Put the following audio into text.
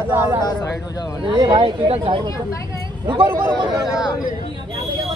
Side हो जाओ। ए भाई, तू चल साइड। रुको रुको रुको।